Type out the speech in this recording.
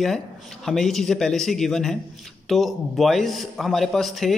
है, हमें ये चीज़ें पहले से गिवन है। तो बॉयज़ हमारे पास थे।